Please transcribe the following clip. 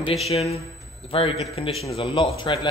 Condition, very good condition. There's a lot of tread left.